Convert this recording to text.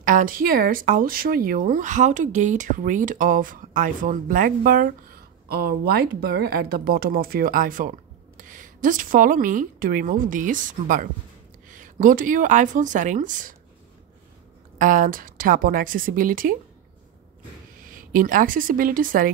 And here's I will show you how to get rid of iPhone black bar or white bar at the bottom of your iPhone. Just follow me to remove this bar. Go to your iPhone settings and tap on accessibility. In accessibility settings,